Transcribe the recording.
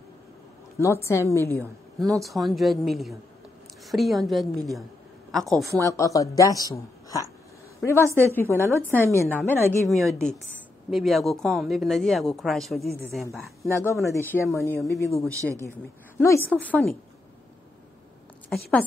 Not 10 million, not 100 million, 300 million. I call fún I call dash wọn. Ha. Rivers State people, now no tell me now. May I give me your dates. Maybe I go come. Maybe na I go crash for this December. Now governor they share money, or maybe go share give me. No, it's not funny. I keep